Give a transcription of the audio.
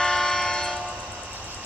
(no speech)